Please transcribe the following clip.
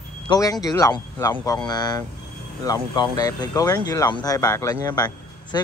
Cố gắng giữ lòng, lòng còn đẹp thì cố gắng giữ lòng thay bạc lại nha bạn. Xét.